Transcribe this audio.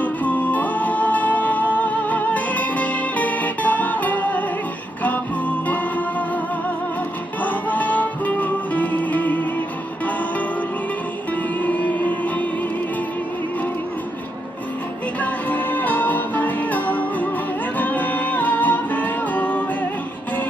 Pua i mili ka ʻai, ka pua ʻawapuhi ʻauliʻi. I ka hea mai au e nanea me ʻoe.